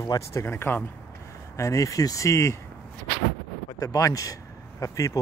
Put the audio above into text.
What's gonna come. And if you see what the bunch of people.